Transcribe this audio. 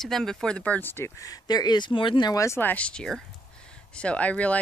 To them before the birds do. There is more than there was last year. So I realize.